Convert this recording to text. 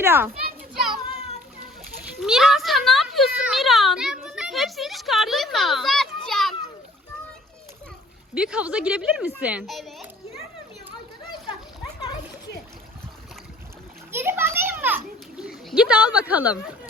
Mira. Miran, sen ne yapıyorsun Miran? Hepsini çıkardın mı? Atacağım. Büyük havuza girebilir misin? Evet. Giremem ya arkadaşlar. Ben daha küçüğüm. Gidip alayım mı? Git al bakalım.